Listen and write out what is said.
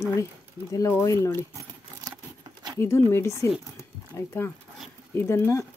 ನೋಡಿ, ಇದೆಲ್ಲ ಆಯಿಲ್ ನೋಡಿ, ಇದು ಮೆಡಿಸಿನ್ ಆಯಿತಾ. ಇದನ್ನು.